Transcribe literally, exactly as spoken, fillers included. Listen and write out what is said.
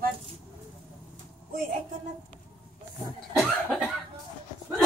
Uy, I cannot.